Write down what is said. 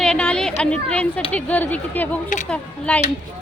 Train आली आणि ट्रेनसाठी गर्दी किती आहे बघू शकता, लाईन.